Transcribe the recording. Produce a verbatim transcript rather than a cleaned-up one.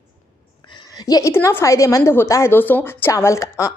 ये इतना फ़ायदेमंद होता है दोस्तों चावल का।